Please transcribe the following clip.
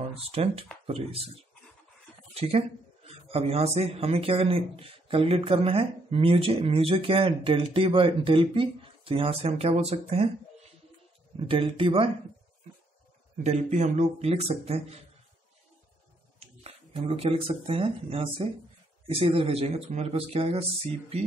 Constant pressure, ठीक है। अब यहाँ से हमें क्या कैलकुलेट करना है, म्यूजे। म्यूजे क्या है, del T by del P. तो यहाँ से हम क्या बोल सकते हैं, del T by del P हम लोग लिख सकते हैं। हम लोग क्या लिख सकते हैं, यहाँ से इसे इधर भेजेंगे तो हमारे पास क्या आएगा, CP।